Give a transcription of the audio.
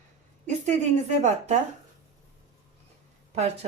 İstediğiniz ebatta parça.